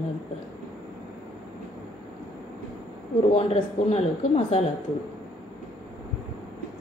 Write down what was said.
இப்போ ஒரு 1.5 ஸ்பூன் அளவுக்கு மசாலா தூள்.